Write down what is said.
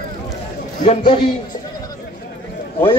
ينبغي.